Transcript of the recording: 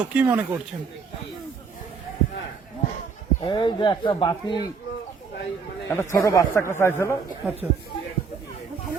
কি মনে করছেন? এই যে একটা বাতি, একটা ছোট বাচ্চা একটা চাইছিল। আচ্ছা।